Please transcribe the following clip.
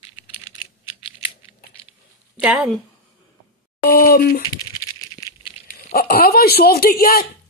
Done. Have I solved it yet?